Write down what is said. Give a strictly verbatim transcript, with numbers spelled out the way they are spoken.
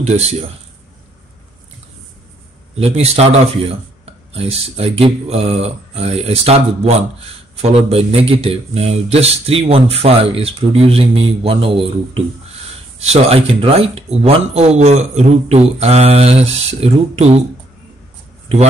This here. Let me start off here. I, I give uh, I, I start with one followed by negative. Now this three one five is producing me one over root two. So I can write one over root two as root two divided